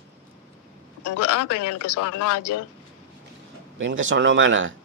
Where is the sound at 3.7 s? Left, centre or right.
Right.